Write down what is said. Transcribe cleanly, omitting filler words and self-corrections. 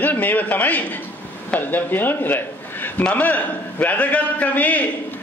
මේව තමයි. හරි, දැන් තියෙනවනේ රයිට්. මම වැදගත්කමේ.